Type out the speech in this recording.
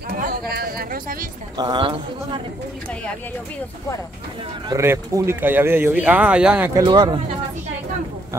La Rosa Vista. Ajá. Cuando fuimos a República y había llovido, ¿se acuerdan? República y había llovido. Ah, allá en aquel lugar. En la casita de campo.